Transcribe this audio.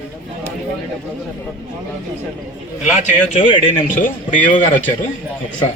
ఇలా చేయొచ్చు ఎడీనియమ్స్. ఇప్పుడు ఈవో గారు వచ్చారు ఒకసారి.